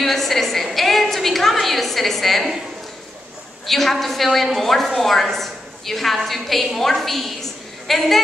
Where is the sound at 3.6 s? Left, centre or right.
Centre.